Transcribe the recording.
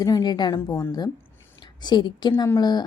അതിന് വേണ്ടിയിട്ടാണ് പോകുന്നത്. ശരിക്കും നമ്മൾ